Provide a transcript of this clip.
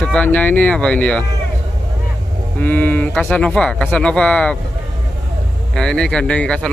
Depannya ini apa ini ya? Casanova, Casanova. Ya, ini gandeng Casanova.